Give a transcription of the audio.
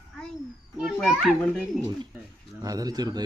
അതല്ല ചെറുതായി.